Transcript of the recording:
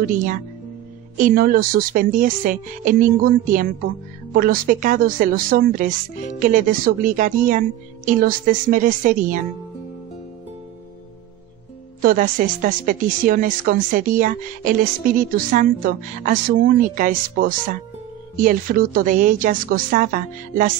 Y no los suspendiese en ningún tiempo por los pecados de los hombres que le desobligarían y los desmerecerían. Todas estas peticiones concedía el Espíritu Santo a su única esposa, y el fruto de ellas gozaba la